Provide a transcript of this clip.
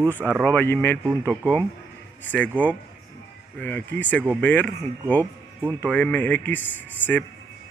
@gmail.com, Segob, aquí segober, gob.mx, C.